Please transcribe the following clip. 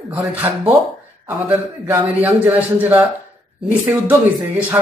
ঘরে থাকবো। আমাদের গ্রামের ইয়াং জেনারেশন যেটা নিচে উদ্যোগ নিছে।